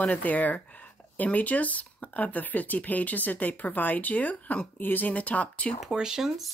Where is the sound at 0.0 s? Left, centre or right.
Left.